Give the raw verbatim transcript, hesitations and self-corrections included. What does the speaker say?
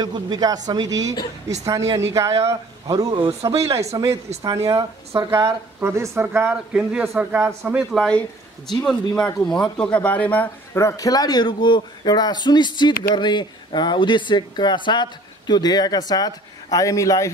खेलकुद विकास समिति, स्थानीय निकायहरू सबैलाई समेत स्थानीय सरकार, प्रदेश सरकार, केन्द्रीय सरकार समेतलाई जीवन बिमाको महत्त्वका बारेमा र खेलाडीहरूको एउटा सुनिश्चित गर्ने उद्देश्यका साथ, त्यो ध्येयका साथ आइएमई लाइफ।